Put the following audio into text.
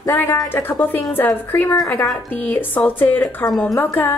Then I got a couple things of creamer. I got the salted caramel mocha.